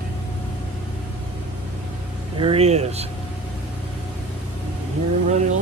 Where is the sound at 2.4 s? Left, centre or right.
Centre.